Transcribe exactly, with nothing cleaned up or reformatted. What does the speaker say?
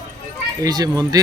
এই যে মন্দির।